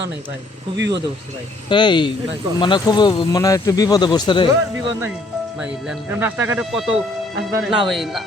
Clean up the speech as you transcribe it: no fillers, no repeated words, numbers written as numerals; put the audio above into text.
নাই ভাই, খুবই বিপদে পড়ছে ভাই। এই মানে খুব মনে হয় একটু বিপদে পড়ছে রে। বিপদ নাই। ভাই লেন। রাস্তাঘাটে কত আসবে। না ভাই।